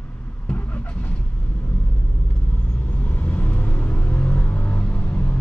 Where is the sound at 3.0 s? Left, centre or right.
Left.